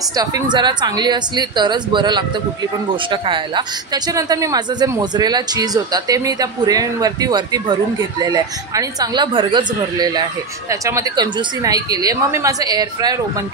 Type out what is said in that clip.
Stuffing जरा चांगली असली तरच बरं लागतं कुठली पण गोष्ट खायला. त्याच्यानंतर मी माझं जे मोझरेला चीज होता ते मी त्या पुऱ्यांवरती वरती भरून घेतलेलं आहे आणि चांगला भरगच भरलेला आहे, त्याच्यामध्ये कंजूसी नाही केली आहे. मग मी माझं air fryer open.